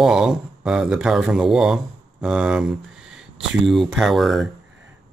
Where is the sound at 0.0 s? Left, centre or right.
Centre.